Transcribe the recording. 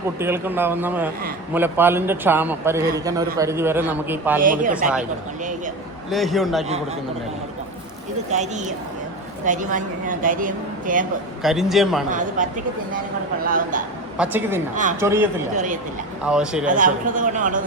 കുട്ടികൾക്കുണ്ടാവുന്ന മുലപ്പാലിന്റെ ക്ഷാമം പരിഹരിക്കാൻ ഒരു പരിധി വരെ നമുക്ക് ഈ പാൽമുതുക്ക് സഹായിക്കും. ലേഹ്യം. ലേഹ്യം ഉണ്ടാക്കി കൊടുക്കുന്നുണ്ട്. കൊടുക്കും. ഇത് കരിയും കരിമഞ്ഞ കരിയും ചേമ്പ്. കരിഞ്ചേമ്പാണ്. അത് പച്ചക്ക് തിന്നാനും കൂടെ കൊള്ളാവുന്നതാ. പച്ചക്ക് തിന്നാം, ചൊറിയത്തില്ല. ചൊറിയത്തില്ല. ഓ ശരി. അത് ഔഷധ ഗുണമുള്ളത്.